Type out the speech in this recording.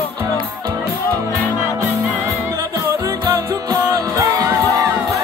กระโดดด้วยกันทุกคน